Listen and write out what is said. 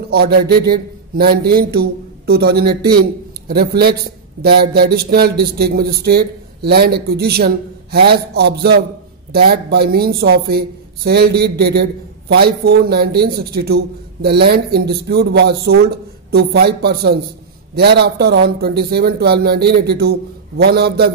Order dated 19/2/2018 reflects that the Additional District Magistrate Land Acquisition has observed that by means of a sale deed dated 5/4/1962, the land in dispute was sold to 5 persons. Thereafter, on 27/12/1982, one of the